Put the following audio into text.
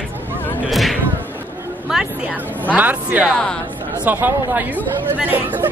Okay. Marcia. Marcia. So how old are you? 28.